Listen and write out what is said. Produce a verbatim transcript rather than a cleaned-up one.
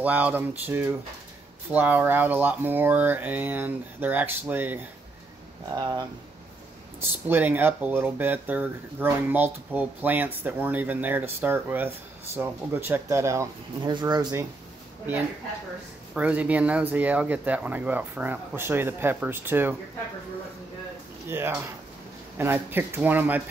Allowed them to flower out a lot more, and they're actually um, splitting up a little bit. They're growing multiple plants that weren't even there to start with. So we'll go check that out. And here's Rosie. Being, What about your peppers? Rosie being nosy. Yeah, I'll get that when I go out front. We'll show you the peppers too. Your peppers were looking good. Yeah. And I picked one of my